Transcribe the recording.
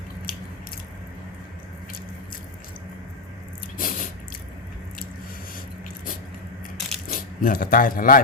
เนื้อกระต่ายทลาย